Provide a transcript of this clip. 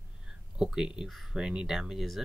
Okay, if any damage is there.